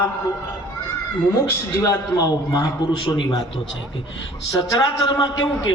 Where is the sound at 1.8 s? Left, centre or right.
Left.